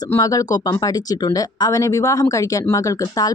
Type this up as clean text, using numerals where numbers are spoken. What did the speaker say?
മകൾക്കൊപ്പം പഠിച്ചിട്ടുണ്ട്. അവനെ വിവാഹം കഴിക്കാൻ മകൾക്ക്.